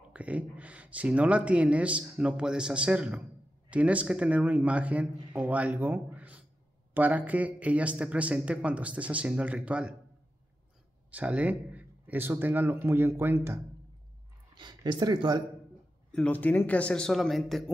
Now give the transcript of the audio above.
¿Okay? Si no la tienes, no puedes hacerlo. Tienes que tener una imagen o algo para que ella esté presente cuando estés haciendo el ritual. ¿Sale? Eso ténganlo muy en cuenta. Este ritual lo tienen que hacer solamente.